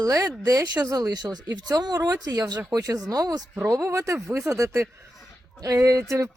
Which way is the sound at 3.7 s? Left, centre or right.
Right.